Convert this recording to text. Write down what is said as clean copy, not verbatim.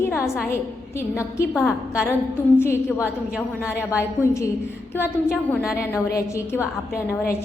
रास आहे ती नक्की पहा, कारण तुमची किंवा तुमच्या होणाऱ्या बायकोंची किंवा तुमच्या होणाऱ्या नवऱ्याची किंवा आपल्या नवऱ्याची.